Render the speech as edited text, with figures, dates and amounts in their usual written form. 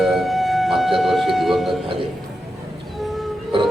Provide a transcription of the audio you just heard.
मागच्याच वर्षी दिवंगत झाले. परंतु.